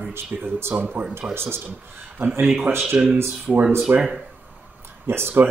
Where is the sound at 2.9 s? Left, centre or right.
Centre.